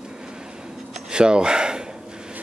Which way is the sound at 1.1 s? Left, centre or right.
Right.